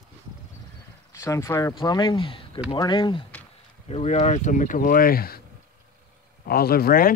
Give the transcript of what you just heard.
Sunfire Plumbing, good morning. Here we are at the McEvoy Olive Ranch.